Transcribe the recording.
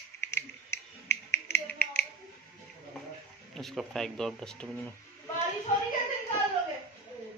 इसको फेंक दो अब डस्टबिन में। बारिश हो रही, कैसे निकाल लोगे?